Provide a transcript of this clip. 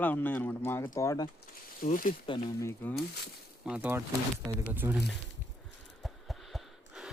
ఉన్నాయన్నమాట. మాకు తోట చూపిస్తాను మీకు, మా తోట చూపిస్తాను. ఇదిగో చూడండి.